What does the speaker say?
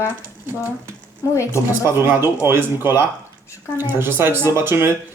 Bo mówię ci, no bo Dobra, spadł na dół. O, jest Nikola. Szukamy Także słuchajcie, zobaczymy.